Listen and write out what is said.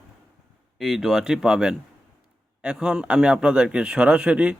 এই দোয়াটি পাবেন। এখন আমি আপনাদেরকে সরাসরি